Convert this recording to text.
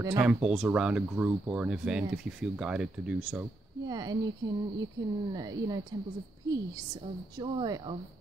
Temples around a group or an event if you feel guided to do so. Yeah, and you can, you know, temples of peace, of joy, of